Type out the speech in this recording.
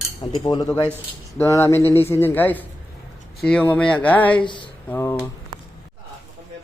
Antipolo to, guys. Doon na namin linisin yan, guys. See you mamaya, guys. Oh.